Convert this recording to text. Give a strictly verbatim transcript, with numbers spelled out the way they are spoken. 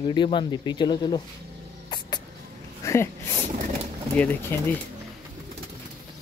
Video बनती पई, चलो चलो। ये देखें जी।